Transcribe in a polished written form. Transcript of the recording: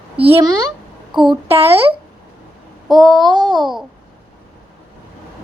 இம் கூட்டல் ஓ.